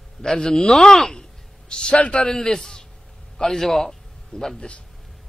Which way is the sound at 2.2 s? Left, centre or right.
Centre.